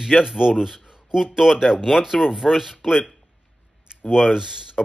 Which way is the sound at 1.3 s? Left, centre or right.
Centre.